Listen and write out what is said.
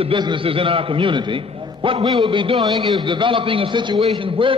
Businesses in our community. What we will be doing is developing a situation where